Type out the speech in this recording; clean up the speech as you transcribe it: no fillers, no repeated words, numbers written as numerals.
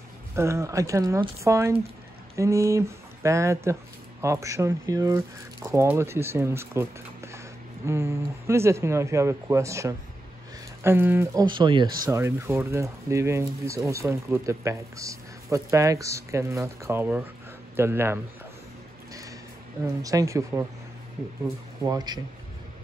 I cannot find any bad option here. Quality seems good. Please let me know if you have a question. And also, yes, sorry, before the leaving, this also include the bags, but bags cannot cover the lamp. Thank you for watching.